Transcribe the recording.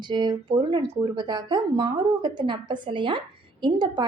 என்று பொருணன் கூறுவதாக மாரோகத்தன் அப்பசலையான் இந்த